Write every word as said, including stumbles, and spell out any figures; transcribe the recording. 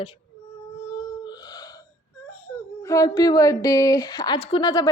Happy birthday. आज कुणाचा?